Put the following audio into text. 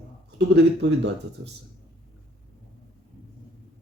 Хто буде відповідати за це все?